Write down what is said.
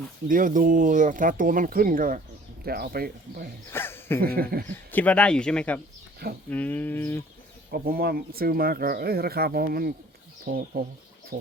เดี๋ยวดูถ้าตัวมันขึ้นก็จะเอาไป คิดว่าได้อยู่ใช่ไหมครับ ครับ อืม ก็ผมว่าซื้อมาก็เอ้ยราคาพอมันพอ